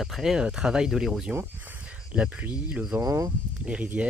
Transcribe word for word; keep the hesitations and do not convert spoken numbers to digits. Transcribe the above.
Après, euh, travail de l'érosion, la pluie, le vent, les rivières.